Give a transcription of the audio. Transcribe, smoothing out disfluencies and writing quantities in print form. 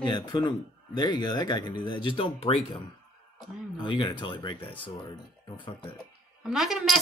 Yeah, put him. There you go. That guy can do that. Just don't break him. Oh, you're gonna totally break that sword. Don't fuck that. I'm not gonna mess.